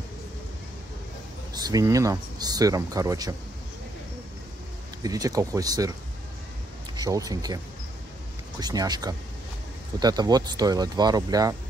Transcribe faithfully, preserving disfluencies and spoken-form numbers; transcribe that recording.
Свинина с сыром, короче. Видите, какой сыр? Желтенький. Вкусняшка. Вот это вот стоило два рубля.